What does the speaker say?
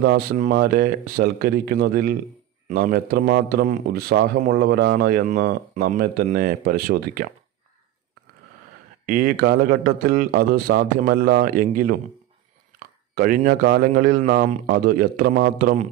ദാസന്മാരെ സൽക്കരിക്കുന്നതിൽ നാം എത്രമാത്രം ഉത്സാഹമുള്ളവരാണ് എന്ന് നമ്മെ തന്നെ പരിശോധിക്കാം. ഈ കാലഘട്ടത്തിൽ അത് സാധ്യമല്ല എങ്കിലും കഴിഞ്ഞ കാലങ്ങളിൽ നാം അത് എത്രമാത്രം